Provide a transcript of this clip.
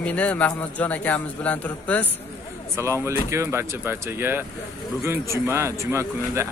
Meni Mahmudjon akamiz bilan turibmiz. Assalomu alaykum barchaga. Bugun juma kunida.